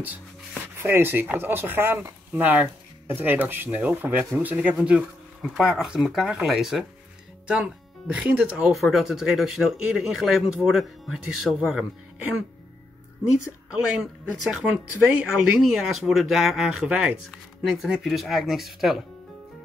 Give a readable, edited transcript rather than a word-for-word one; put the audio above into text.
Vrees ik, want als we gaan naar het redactioneel van Webnieuws, en ik heb natuurlijk een paar achter elkaar gelezen, dan begint het over dat het redactioneel eerder ingeleverd moet worden, maar het is zo warm. En niet alleen, het zijn gewoon twee alinea's worden daaraan gewijd. En ik denk, dan heb je dus eigenlijk niks te vertellen.